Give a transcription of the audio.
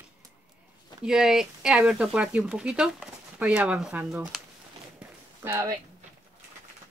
Yo he abierto por aquí un poquito para ir avanzando. A ver.